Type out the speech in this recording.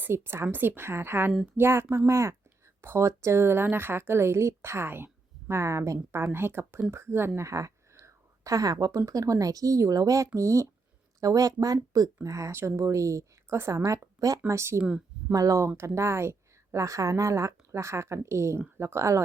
10-30 หาทานยากมากๆ พอเจอแล้วนะคะ ก็เลยรีบถ่ายมาแบ่งปันให้กับเพื่อนๆนะคะ ถ้าหากว่าเพื่อนๆคนไหนที่อยู่ละแวกนี้ ละแวกบ้านปึกนะคะชลบุรีก็สามารถแวะมาชิมมาลองกันได้ ราคาน่ารัก ราคากันเอง แล้วก็อร่อย